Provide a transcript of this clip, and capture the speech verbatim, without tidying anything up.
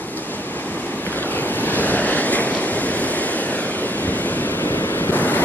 (no speech)